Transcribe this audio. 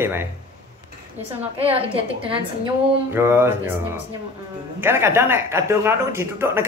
Mai? Ya sono ya identik dengan senyum. Oh, senyum. Senyum-senyum. Karena kadang nek kadung anu ditutuk.